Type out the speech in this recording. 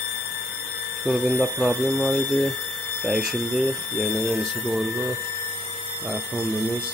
Turbində problem var idi, dəyişildi, yerinə yenisi qoyuldu və kombimiz.